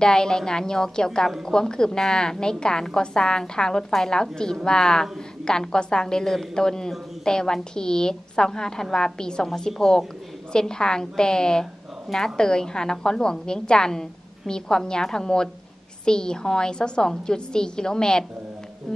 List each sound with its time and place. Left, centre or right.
0.0 s a woman's voice: centre